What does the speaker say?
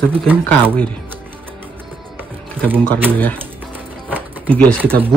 Tapi kayaknya KW deh. Kita bongkar dulu ya. Ini guys, kita